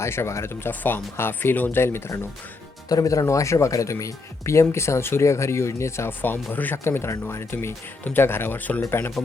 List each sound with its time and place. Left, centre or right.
0.0 s speech: left
2.9 s speech: left
6.1 s speech: left
8.8 s speech: left